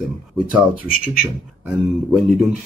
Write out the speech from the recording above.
Without restriction, and when they don't.